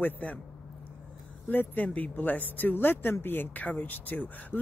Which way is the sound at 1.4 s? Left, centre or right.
Left.